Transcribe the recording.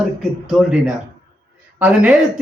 தோன்றினார். அந்த நேரத்தில்.